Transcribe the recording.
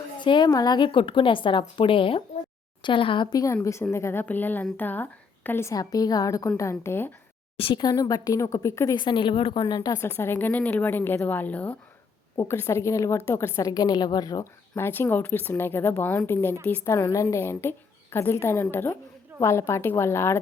Same అలాగే కొట్టుకునేస్తారు అప్పుడే. చాలా హ్యాపీగా అనిపిస్తుంది కదా పిల్లలంతా కలిసి హ్యాపీగా ఆడుకుంటా అంటే. ఇషికాను బట్టిని ఒక పిక్ తీస్తా నిలబడుకోండి అంటే అసలు సరిగ్గానే నిలబడింది లేదు వాళ్ళు. ఒకరు సరిగ్గా నిలబడితే ఒకరు సరిగ్గా నిలబడరు. మ్యాచింగ్ అవుట్ఫిట్స్ ఉన్నాయి కదా బాగుంటుంది అని తీస్తాను ఉండండి అంటే కదులుతానంటారు. వాళ్ళ పాటికి వాళ్ళు.